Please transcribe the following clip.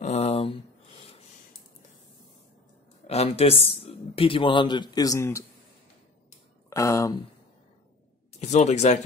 And this PT100 isn't, it's not exactly